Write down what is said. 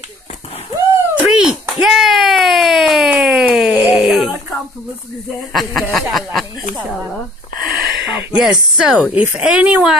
Three. Yay! İnşallah kampımız güzel geçer. İnşallah, inşallah. Yes, so if anyone